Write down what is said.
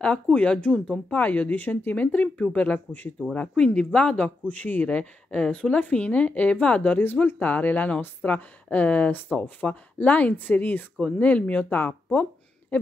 a cui ho aggiunto un paio di centimetri in più per la cucitura. Quindi vado a cucire sulla fine e vado a risvoltare la nostra stoffa. La inserisco nel mio tappo e